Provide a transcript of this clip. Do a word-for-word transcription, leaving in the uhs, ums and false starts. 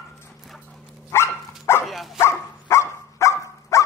Yeah.